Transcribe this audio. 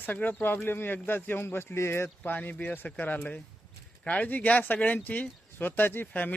सगळं प्रॉब्लेम एकदाच येऊन बसली आहेत. पाणी बी असं करायलंय. काळजी घ्या सगळ्यांची, स्वतःची, फॅमिली.